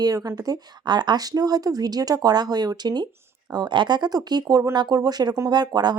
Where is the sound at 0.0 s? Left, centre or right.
Right.